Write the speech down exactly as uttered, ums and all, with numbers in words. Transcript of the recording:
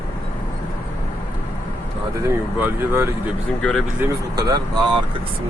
Daha dediğim gibi bölge böyle gidiyor. Bizim görebildiğimiz bu kadar. Daha arka kısım.